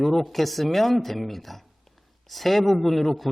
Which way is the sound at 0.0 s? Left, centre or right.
Centre.